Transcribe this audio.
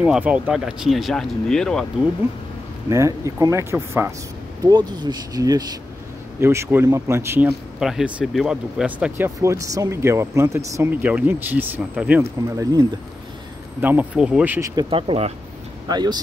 O aval da gatinha jardineira, o adubo, né? E como é que eu faço? Todos os dias eu escolho uma plantinha para receber o adubo. Essa daqui é a flor de São Miguel, a planta de São Miguel, lindíssima, tá vendo como ela é linda? Dá uma flor roxa espetacular. Aí eu